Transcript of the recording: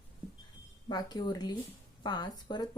बाकी उरली 5. परत.